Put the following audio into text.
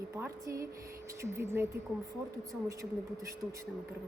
Партії, щоб віднайти комфорт у цьому, щоб не бути штучними при.